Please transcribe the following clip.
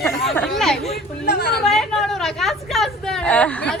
இல்ல, 300 400 காசு காசு தான்.